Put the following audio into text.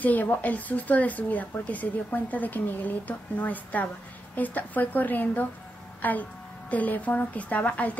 Se llevó el susto de su vida porque se dio cuenta de que Miguelito no estaba. Esta fue corriendo al teléfono que estaba al